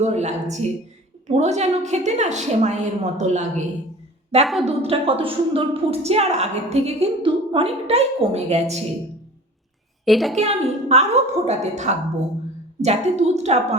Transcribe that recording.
লাগছে, পুরো যেন খেতে না সেমাইয়ের মতো লাগে। দেখো দুধটা কত সুন্দর ফুটছে আর আগের থেকে কিন্তু অনেকটাই কমে গেছে। এটাকে আমি আরও ফোটাতে থাকবো যাতে দুধটা।